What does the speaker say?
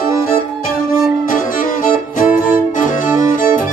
(no speech)